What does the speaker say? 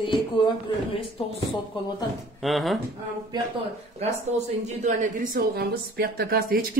Экөө, бирөө эмес, 9 сотка болуп атат. Биякта газды болсо индивидуально киргизип алганбыз. Биякта газ эч.